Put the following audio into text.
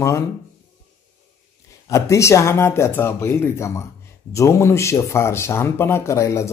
म्हण, अतिशहाणा त्याचा बैल रिकामा. जो मनुष्य फार शहाणपणा करायला.